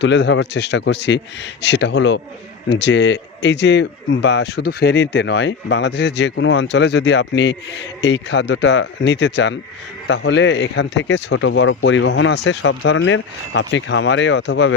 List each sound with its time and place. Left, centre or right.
0.0 s speech: left